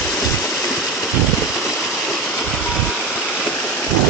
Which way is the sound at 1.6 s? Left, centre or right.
Centre.